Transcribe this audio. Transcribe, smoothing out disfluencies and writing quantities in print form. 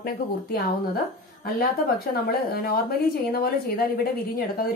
Neck kurti ആവുന്നത്. അല്ലാത്ത പക്ഷം നമ്മൾ നോർമലി ചെയ്യുന്ന പോലെ ചെയ്താൽ ഇവിടെ വിരിഞ്ഞെടുക്കുക.